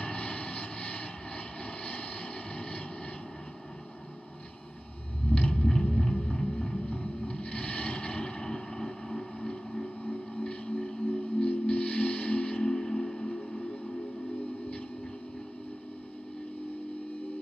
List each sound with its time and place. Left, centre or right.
0.0 s vehicle: left
5.5 s music: left
6.9 s vehicle: left
8.5 s vehicle: left
10.3 s music: left
12.7 s music: centre